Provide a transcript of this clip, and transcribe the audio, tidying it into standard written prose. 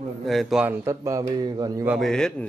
Đây, toàn tất 3B, gần như 3B hết.